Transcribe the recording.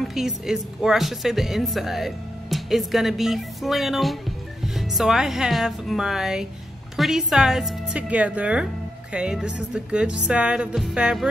Piece is, or I should say the inside, is gonna be flannel. So I have my pretty sides together. Okay, this is the good side of the fabric.